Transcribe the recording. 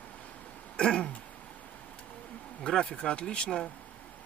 Графика отличная.